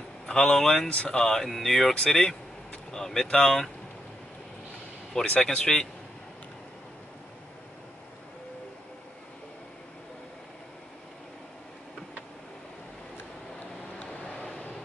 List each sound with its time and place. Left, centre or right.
0.3 s speech: centre
0.8 s speech: left
1.2 s speech: centre
5.1 s speech: centre
14.2 s vehicle: centre